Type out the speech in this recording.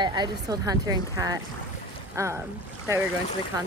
I just told Hunter and Kat that we were going to the concert.